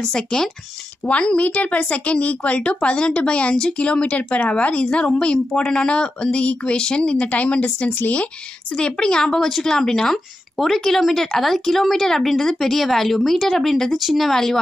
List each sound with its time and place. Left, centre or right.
0.0 s speech: centre
1.0 s a woman's voice: left
7.2 s a woman's voice: left
8.7 s speech: left
13.9 s speech: centre